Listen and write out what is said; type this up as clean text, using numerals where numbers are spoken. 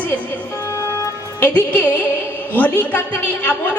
এদিকে হোলিকা তিনি এমন।